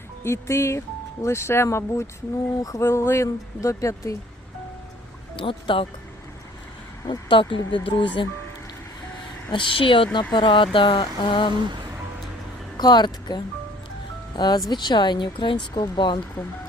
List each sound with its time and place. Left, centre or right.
0.2 s speech: left
2.6 s speech: left
2.8 s speech: left
5.4 s speech: left
7.1 s speech: left
9.5 s speech: left
11.5 s music: right
12.7 s speech: left
15.7 s speech: left